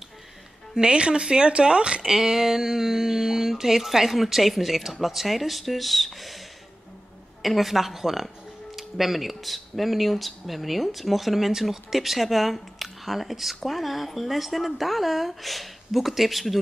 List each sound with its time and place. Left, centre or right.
0.7 s speech: right
2.0 s speech: centre
7.4 s speech: centre